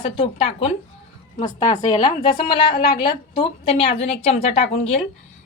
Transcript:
असं तूप टाकून मस्त असं याला जसं मला लागलं तूप तर मी अजून एक चमचा टाकून घेईल.